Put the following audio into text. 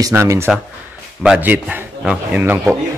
Namin sa budget, no? Yun lang po.